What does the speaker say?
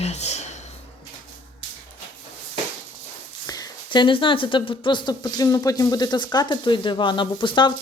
Це я не знаю, це просто потрібно потім буде таскати той диван, або поставити.